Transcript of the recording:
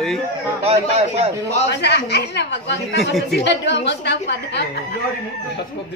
Fire, fire, fire. Basta ay lang magpakita ko sa sila doon magtapad.